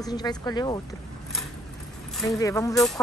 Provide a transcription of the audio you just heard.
Se a gente vai escolher outro. Vem ver, vamos ver o